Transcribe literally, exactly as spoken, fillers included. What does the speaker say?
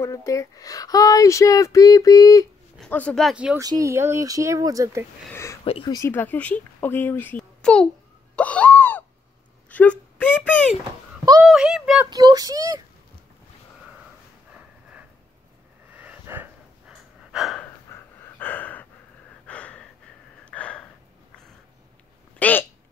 Up there. Hi, Chef Pee Pee. Also, Black Yoshi, Yellow Yoshi, everyone's up there. Wait, can we see Black Yoshi? Okay, we see. Four. Chef Pee Pee. Oh, hey, Black Yoshi. Eh.